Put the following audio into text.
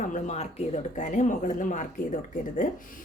നമ്മൾ മാർക്ക് ചെയ്ത് കൊടുക്കാൻ, മുകളിൽ നിന്ന് മാർക്ക് ചെയ്ത് കൊടുക്കരുത്.